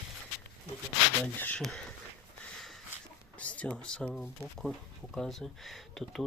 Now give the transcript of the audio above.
Далі з цього самого боку показую, то тут.